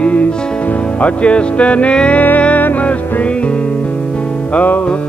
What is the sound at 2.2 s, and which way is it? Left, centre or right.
Music, left.